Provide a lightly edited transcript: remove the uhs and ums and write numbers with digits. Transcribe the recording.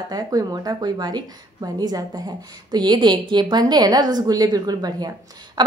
है, कोई मोटा कोई बारीक बन ही जाता है। तो ये देखिए बन रहे हैं ना रसगुल्ले बिल्कुल बढ़िया। अब।